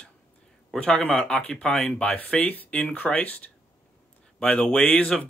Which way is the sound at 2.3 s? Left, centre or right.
Left.